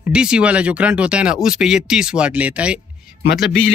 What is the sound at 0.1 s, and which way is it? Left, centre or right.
A man's voice, centre.